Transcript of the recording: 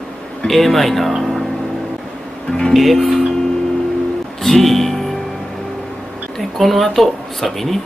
A マイナー、F、G で、この後サビに。